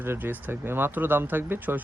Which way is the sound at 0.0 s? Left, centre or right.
Right.